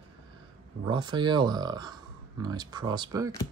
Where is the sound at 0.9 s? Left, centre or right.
Centre.